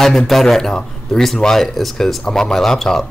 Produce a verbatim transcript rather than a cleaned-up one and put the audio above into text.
I'm in bed right now. The reason why is 'cause I'm on my laptop.